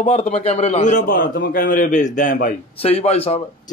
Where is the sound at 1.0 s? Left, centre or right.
Left.